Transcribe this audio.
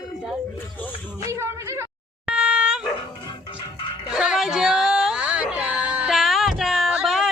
সবাই যেও, tata, by.